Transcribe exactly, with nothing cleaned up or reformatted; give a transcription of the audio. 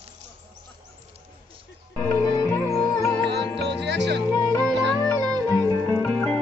One, two, three, action.